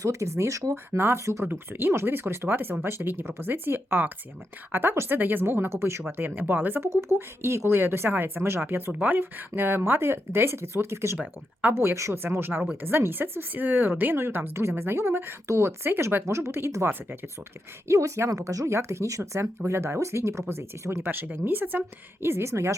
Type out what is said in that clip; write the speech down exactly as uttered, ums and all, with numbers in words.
Знижку на всю продукцію і можливість користуватися, вон, бачите, літні пропозиції акціями. А також це дає змогу накопичувати бали за покупку, і коли досягається межа п'ятсот балів, е, мати десять відсотків кешбеку. Або якщо це можна робити за місяць з е, родиною, там, з друзями, знайомими, то цей кешбек може бути і двадцять п'ять відсотків. І ось я вам покажу, як технічно це виглядає. Ось літні пропозиції. Сьогодні перший день місяця, і, звісно, я ж